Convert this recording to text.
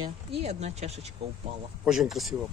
И одна чашечка упала. Очень красиво.